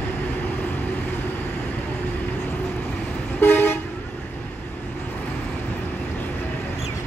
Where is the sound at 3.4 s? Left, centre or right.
Left.